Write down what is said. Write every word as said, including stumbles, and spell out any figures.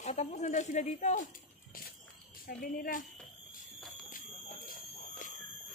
Ah, tapos na daw sila dito. Sabi nila.